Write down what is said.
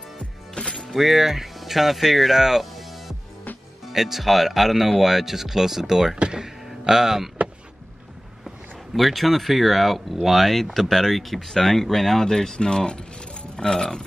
We're trying to figure it out. It's hot. I don't know why I just closed the door. We're trying to figure out why the battery keeps dying. Right now there's no